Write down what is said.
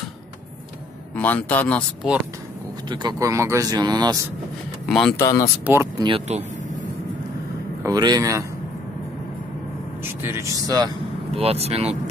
Монтана Спорт. Ух ты, какой магазин. У нас Монтана Спорт нету. Время 4 часа 20 минут.